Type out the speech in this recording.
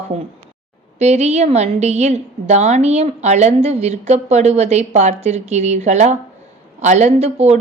பெரிய மண்டியில் தானியம் அளந்து விற்கப்படுவதைப் பார்த்திருக்கிறீர்களா? அளந்து.